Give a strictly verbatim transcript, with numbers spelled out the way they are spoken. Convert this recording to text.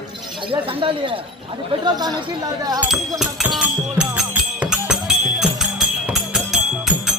அதே சண்டாளி, அது பெட்ரோல் கணக்கு இல்லாத.